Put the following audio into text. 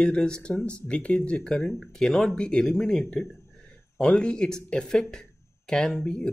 Resistance, leakage current cannot be eliminated, only its effect can be